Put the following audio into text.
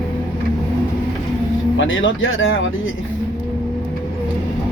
วันนี้รถเยอะนะวันนี้